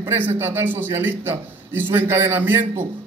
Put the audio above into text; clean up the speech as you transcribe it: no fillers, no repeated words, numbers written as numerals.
Empresa estatal socialista y su encadenamiento.